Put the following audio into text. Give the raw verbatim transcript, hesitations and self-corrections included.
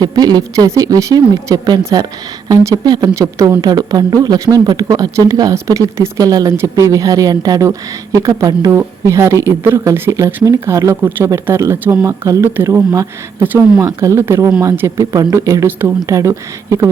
చెప్పి లిఫ్ట్ చేసి విషయం మీకు చెప్పాను సార్ అని చెప్పి అతను చెప్తూ ఉంటాడు. పండు, లక్ష్మిని పట్టుకో, అర్జెంటుగా హాస్పిటల్కి తీసుకెళ్లాలని చెప్పి విహారీ అంటాడు. ఇక పండు, విహారీ ఇద్దరు కలిసి లక్ష్మిని కారులో కూర్చోబెడతారు. లక్ష్మమ్మ కళ్ళు తెరువమ్మ, లక్ష్మమ్మ కళ్ళు తెరువమ్మ అని చెప్పి పండు ఏడుస్తూ ఉంటాడు. ఇక.